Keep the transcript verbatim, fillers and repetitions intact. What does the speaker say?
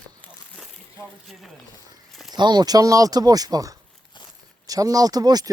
Tamam, o çalının altı boş bak. Çalının altı boş diyor.